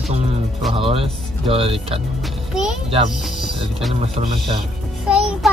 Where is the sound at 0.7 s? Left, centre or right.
Right.